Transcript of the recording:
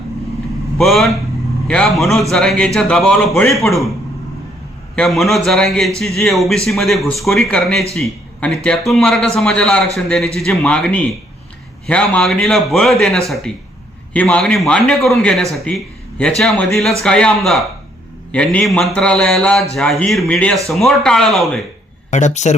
पण ह्या मनोज जरांगेच्या दबावाला बळी पडून ह्या मनोज जरांगेची जी ओबीसीमध्ये घुसखोरी करण्याची आणि त्यातून मराठा समाजाला आरक्षण देण्याची जी मागणी, ह्या मागणीला बळ देण्यासाठी, ही मागणी मान्य करून घेण्यासाठी ह्याच्यामधीलच काही आमदार यांनी मंत्रालयाला जाहीर मीडिया समोर टाळं लावलंय. हडपसर.